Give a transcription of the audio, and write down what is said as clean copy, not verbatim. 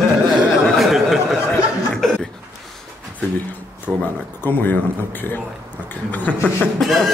Figyelj, próbálnak komolyan, oké.